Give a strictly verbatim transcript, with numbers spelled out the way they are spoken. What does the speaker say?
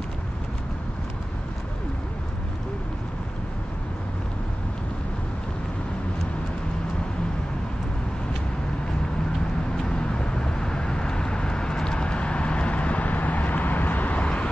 (no speech)